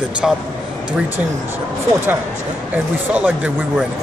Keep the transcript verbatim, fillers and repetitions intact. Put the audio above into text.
The top three teams four times, and we felt like that we were an